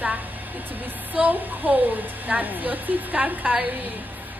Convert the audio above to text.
It will be so cold that your teeth can't carry it.